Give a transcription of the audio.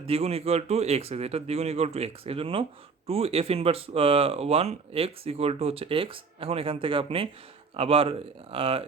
দ্বিগুণ equal to x, এটা দ্বিগুণ equal to x. এই জন্য two f inverse one x equal to হচ্ছে এক্স। এখন এখান থেকে আপনি আবার